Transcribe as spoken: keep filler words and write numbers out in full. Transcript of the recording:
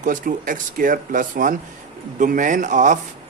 Equals to x square plus one, domain of.